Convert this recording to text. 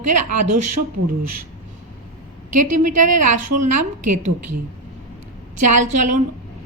আদর্শ পুরুষ। কেটিমিটারের আসল নাম কেতকী। চালচলন।